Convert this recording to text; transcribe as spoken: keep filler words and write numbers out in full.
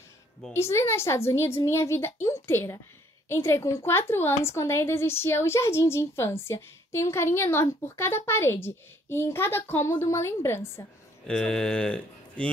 Bom. Estudei nos Estados Unidos minha vida inteira. Entrei com quatro anos quando ainda existia o jardim de infância. Tenho um carinho enorme por cada parede e em cada cômodo uma lembrança. É, em